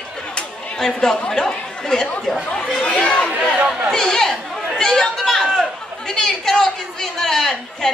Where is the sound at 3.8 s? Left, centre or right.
Centre.